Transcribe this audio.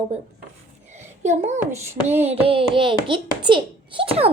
Ya Maviş nereye gitti? Hiç.